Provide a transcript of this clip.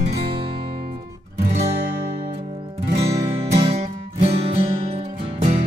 (no speech)